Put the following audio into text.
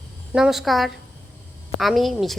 নমস্কার, আমি মিছিল।